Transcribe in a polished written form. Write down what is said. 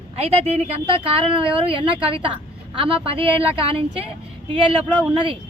అయితే దీనికి అంతా కారణం ఎవరు? ఎన్న కవిత. ఆమె 10 ఏళ్ల కానించి టీఎల్ఎఫ్లో ఉన్నది.